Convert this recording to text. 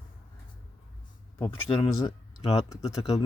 Pabuçlarımızı rahatlıkla takabilmek.